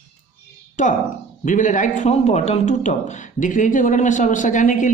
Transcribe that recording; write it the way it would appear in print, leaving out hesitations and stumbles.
top. We will write from bottom to top. Decreasing order में सब सजाने के।